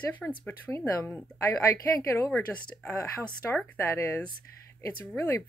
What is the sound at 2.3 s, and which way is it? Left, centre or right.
Speech, left.